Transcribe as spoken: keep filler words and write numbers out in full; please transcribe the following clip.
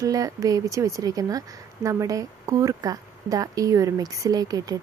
വേവിച്ച് വെച്ചിരിക്കുന്ന നമ്മുടെ കൂർക്ക ദാ ഈ ഒരു മിക്സിലേക്ക് ഇട്ടിട്ട്.